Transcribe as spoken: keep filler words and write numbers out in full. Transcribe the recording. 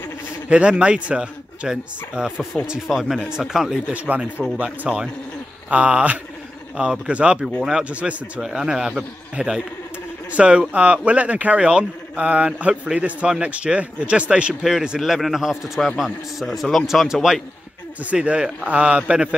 Here, then mater, gents, uh, for forty-five minutes. I can't leave this running for all that time uh, uh, because I'll be worn out just listening to it. I know I have a headache. So uh, we'll let them carry on, and hopefully this time next year, the gestation period is eleven and a half to twelve months. So it's a long time to wait to see the uh, benefit.